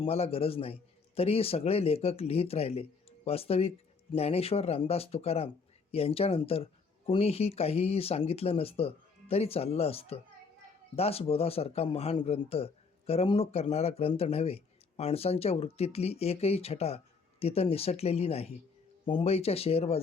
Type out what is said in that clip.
तुम्हाला गरज नाही. तरीही सगळे लेखक लिहीत राहिले. वास्तविक ज्ञानेश्वर, रामदास, तुकाराम यांच्यानंतर कुणीही काहीही सांगितलं नसतं तरी चाललं असतं. दासबोधासारखा महान ग्रंथ करमणूक करणारा ग्रंथ नव्हे. माणसांच्या वृत्तीतली एकही छटा तिथं निसटलेली नाही. मुंबईच्या शेअर.